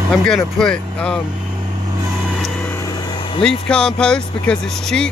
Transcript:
I'm gonna put leaf compost because it's cheap.